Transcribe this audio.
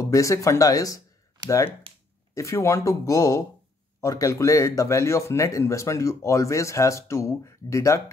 Basic funda is that if you want to go or calculate the value of net investment, you always has to deduct.